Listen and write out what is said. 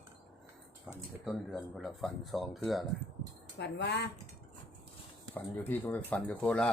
ฝันแต่ต้นเดือนพุ่นละฝันสองเทื่อละ ฝันว่า ฝันอยู่พี่ก็ไปฝันอยู่โคราช